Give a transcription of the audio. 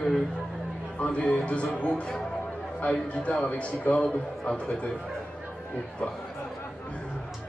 Un des deux autres groupes a une guitare avec six cordes à me prêter ou pas.